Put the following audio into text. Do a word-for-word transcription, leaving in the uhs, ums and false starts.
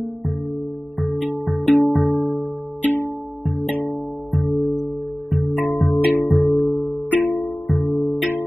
(no speech)